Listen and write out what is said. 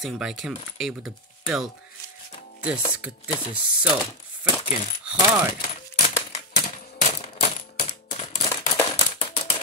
But I can't be able to build this, 'cause this is so freaking hard.